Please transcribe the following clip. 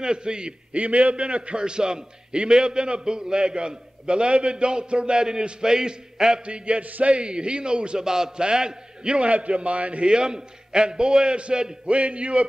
A thief. He may have been a curser. He may have been a bootlegger. Beloved, don't throw that in his face after he gets saved. He knows about that. You don't have to mind him. And Boaz said, when you